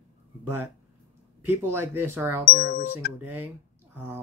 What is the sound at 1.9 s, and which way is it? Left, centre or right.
Speech, centre.